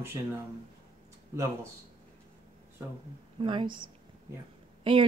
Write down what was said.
Levels. So nice. Yeah. And your